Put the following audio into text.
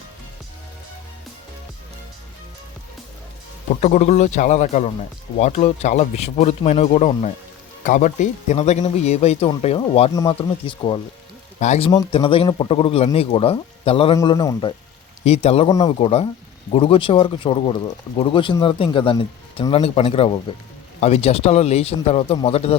పుట్టగొడుగుల్లో చాలా రకాలు ఉన్నాయి. వాటిలో చాలా విషపూరితమైనవి కూడా ఉన్నాయి. కాబట్టి తినదగినవి ఏవైతే ఉంటాయో వాటిని మాత్రమే తీసుకోవాలి. మ్యాక్సిమం తినదగిన పుట్టగొడుగులన్నీ కూడా తెల్ల రంగులోనే ఉంటాయి. ఈ తెల్లగున్నవి కూడా గొడుగు వచ్చే వరకు చూడకూడదు. గొడుగు వచ్చిన తర్వాత ఇంకా దాన్ని తినడానికి పనికిరావు. అవి జస్ట్ అలా లేచిన తర్వాత మొదటి దశ.